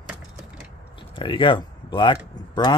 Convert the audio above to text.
There you go. Black, bronze.